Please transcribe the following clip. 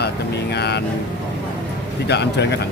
จะมีงาน ที่จะอัญเชิญกระถาง